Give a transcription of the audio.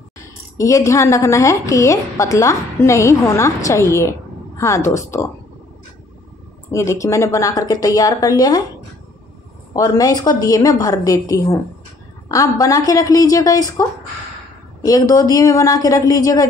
ये ध्यान रखना है कि ये पतला नहीं होना चाहिए। हाँ दोस्तों, ये देखिए मैंने बना करके तैयार कर लिया है और मैं इसको दिए में भर देती हूँ। आप बना के रख लीजिएगा इसको, एक दो दिए में बना के रख लीजिएगा।